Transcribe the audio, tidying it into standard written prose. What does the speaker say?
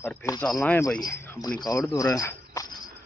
और फिर चलना है भाई अपनी कावड़ धोरै।